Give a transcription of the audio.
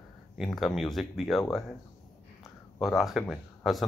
इनका म्यूज़िक दिया हुआ है। और आखिर में हसन।